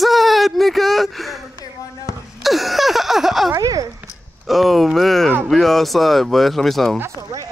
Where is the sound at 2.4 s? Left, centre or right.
Centre.